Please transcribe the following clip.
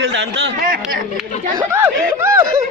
धान त।